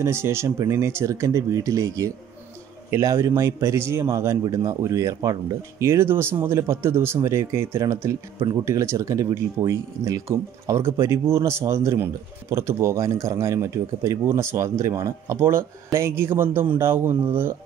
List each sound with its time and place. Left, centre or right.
0.0 s speech: right
3.2 s speech: right